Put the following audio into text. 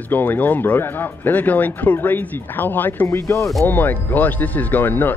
Is going on, bro? They're going crazy. How high can we go? Oh my gosh, this is going nuts.